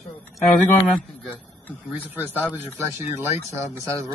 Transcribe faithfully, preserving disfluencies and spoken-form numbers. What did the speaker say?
How's it going, man? Good. Reason for the stop is you're flashing your lights on the side of the road.